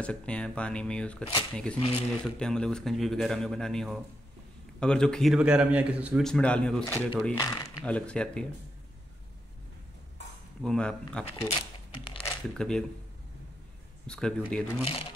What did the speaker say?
सकते हैं, पानी में यूज़ कर सकते हैं, किसी में भी ले सकते हैं, मतलब शिकंजी वगैरह में बनानी हो। अगर जो खीर वगैरह में या किसी स्वीट्स में डालनी हो तो उसके लिए थोड़ी अलग से आती है, वो मैं आपको फिर कभी उसका व्यू दे दूँगा।